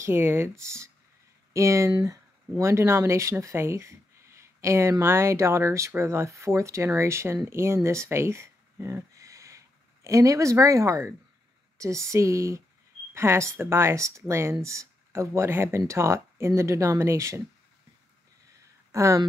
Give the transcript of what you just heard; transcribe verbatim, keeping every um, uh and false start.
Kids in one denomination of faith, and my daughters were the fourth generation in this faith. Yeah. And it was very hard to see past the biased lens of what had been taught in the denomination. Um,